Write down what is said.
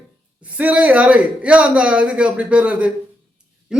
சிறை அறை. ஏன் அந்த இதுக்கு அப்படி பேர் வருது?